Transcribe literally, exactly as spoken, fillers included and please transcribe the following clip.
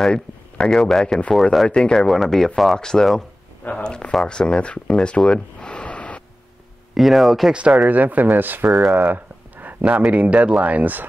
I, I go back and forth. I think I want to be a fox, though. Uh-huh. Fox of Mist- Mistwood. You know, Kickstarter's infamous for uh, not meeting deadlines.